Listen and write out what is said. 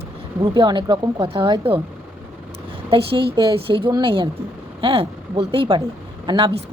গ্রুপে অনেক রকম কথা হয় তো, তাই সেই জন্যেই আর কি। হ্যাঁ, বলতেই পারে। আর না বিস্কুট।